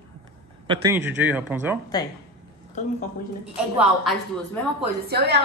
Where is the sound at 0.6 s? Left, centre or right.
Centre.